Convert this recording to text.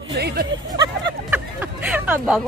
अब।